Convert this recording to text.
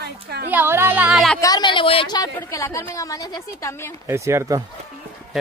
Y ahora a la Carmen le voy a echar porque la Carmen amanece así también. Es cierto.